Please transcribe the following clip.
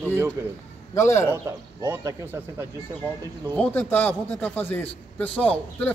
Meu querido. Galera, volta aqui uns 60 dias, você volta de novo. Vamos tentar fazer isso. Pessoal, o telefone.